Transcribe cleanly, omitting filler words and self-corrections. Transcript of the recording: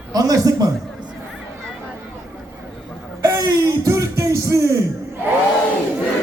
Anlaştık mı? Ey Türk gençliği!